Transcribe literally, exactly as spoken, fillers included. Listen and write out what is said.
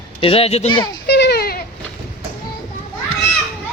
हे जा याच्यातून जा.